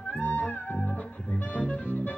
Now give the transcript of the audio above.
(no speech)